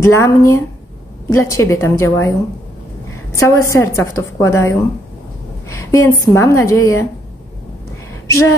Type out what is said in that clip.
Dla mnie, dla ciebie tam działają. Całe serca w to wkładają. Więc mam nadzieję, że